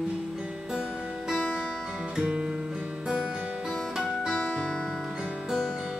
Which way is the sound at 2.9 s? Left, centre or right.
Right.